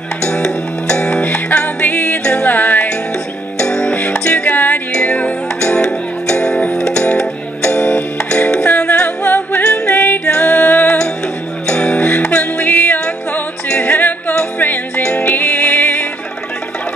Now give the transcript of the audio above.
I'll be the light to guide you. Find out what we're made of when we are called to help our friends in need.